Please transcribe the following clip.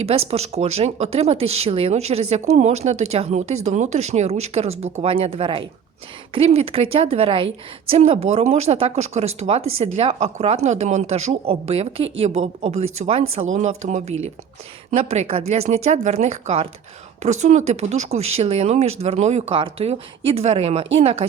І без пошкоджень отримати щілину, через яку можна дотягнутись до внутрішньої ручки розблокування дверей. Крім відкриття дверей, цим набором можна також користуватися для акуратного демонтажу оббивки і облицювань салону автомобілів. Наприклад, для зняття дверних карт, просунути подушку в щілину між дверною картою і дверима і накачати.